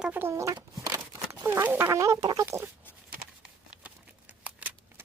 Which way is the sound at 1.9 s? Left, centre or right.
Right.